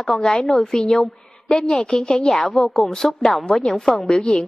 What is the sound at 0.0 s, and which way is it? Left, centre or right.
A woman's voice, centre.